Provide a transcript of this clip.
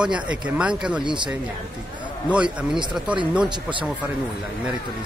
È che mancano gli insegnanti. Noi amministratori non ci possiamo fare nulla in merito agli